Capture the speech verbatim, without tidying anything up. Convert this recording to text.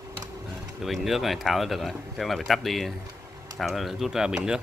Cái bình nước này tháo ra được rồi, chắc là phải tắt đi, tháo ra rút ra bình nước.